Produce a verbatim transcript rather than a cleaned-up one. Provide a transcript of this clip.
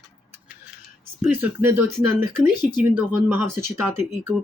Список недооцінених книг, які він довго намагався читати, і коли.